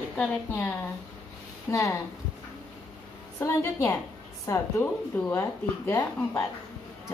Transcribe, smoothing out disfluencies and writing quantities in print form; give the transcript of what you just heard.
Karetnya. Nah, selanjutnya 1, 2, 3, 4.